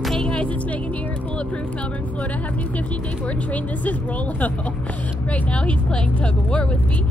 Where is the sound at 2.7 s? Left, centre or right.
Centre.